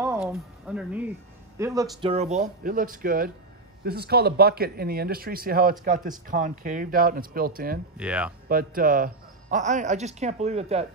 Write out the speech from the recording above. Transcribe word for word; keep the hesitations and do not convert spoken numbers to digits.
Foam underneath, it looks durable. It looks good. This is called a bucket in the industry. See how it's got this concaved out and it's built in? Yeah. But uh, I, I just can't believe that that.